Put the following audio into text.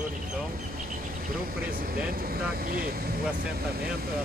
Então, para o presidente, para que o assentamento, a